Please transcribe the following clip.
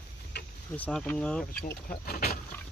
វិសាកំងើប។